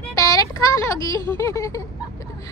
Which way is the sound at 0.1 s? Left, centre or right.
Centre.